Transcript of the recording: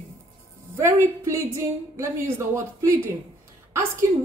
Very pleading, let me use the word pleading, asking.